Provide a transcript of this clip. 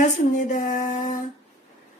반갑습니다.